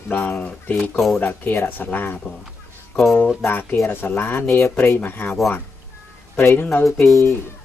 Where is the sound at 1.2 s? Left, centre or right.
Left.